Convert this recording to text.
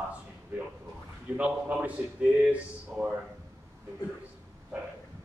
In real tool. You normally see this or maybe this. Sorry.